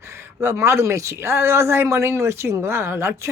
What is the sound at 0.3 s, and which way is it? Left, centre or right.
Speech, right.